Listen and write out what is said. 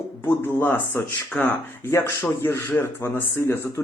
Будь ласочка, якщо є жертва насилля, затуліть.